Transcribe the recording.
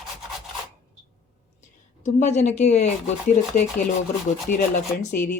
ತುಂಬ ಜನಕ್ಕೆ ಗೊತ್ತಿರುತ್ತೆ, ಕೆಲವೊಬ್ಬರು ಗೊತ್ತಿರಲ್ಲ ಫ್ರೆಂಡ್ಸ್. ಈ.